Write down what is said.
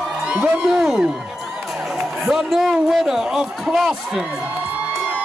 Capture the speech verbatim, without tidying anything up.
The new, the new winner of Clauston.